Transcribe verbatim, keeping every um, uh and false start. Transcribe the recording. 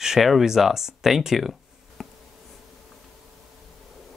Share with us. Thank you.